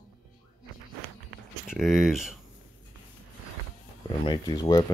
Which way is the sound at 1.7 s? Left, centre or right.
Centre.